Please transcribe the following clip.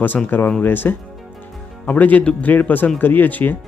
પસંદ કરવાનું રહેશે. આપણે જે ગ્રેડ પસંદ કરીએ છીએ.